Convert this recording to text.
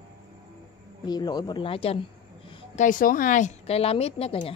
Bị lỗi một lá chân. Cây số 2, cây lá mít nhé cả nhà.